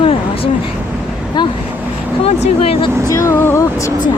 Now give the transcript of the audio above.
나가시면 돼요. 3번 출구에서 쭉 직진.